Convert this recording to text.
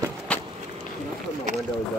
Can I put my windows up?